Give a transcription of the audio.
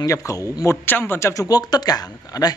Nhập khẩu 100% Trung Quốc tất cả ở đây.